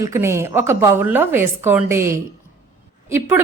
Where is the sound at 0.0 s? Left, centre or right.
Centre.